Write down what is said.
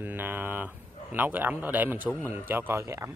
Mình nấu cái ấm đó để mình xuống mình cho coi cái ấm.